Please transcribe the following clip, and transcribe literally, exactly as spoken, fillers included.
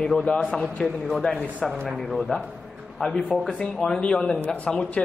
Nirodha, Samuccheda Nirodha and Nissarana Nirodha. I'll be focusing only on the Samuccheda.